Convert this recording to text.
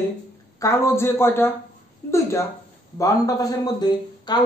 কালো জে কয়টা? দুইটা। 52টা তাসের মধ্যে কালো।